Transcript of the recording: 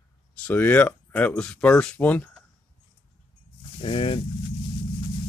So yeah, that was the first one. And